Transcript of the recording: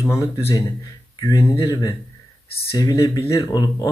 Uzmanlık düzeyine, güvenilir ve sevilebilir olup.